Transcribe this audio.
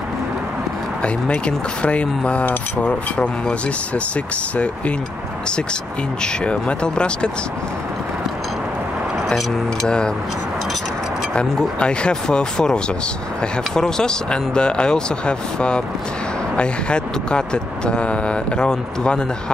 I'm making frame from this 6 inch metal brackets, and I have four of those. I have four of those, and I also have I had to cut it around 1.5.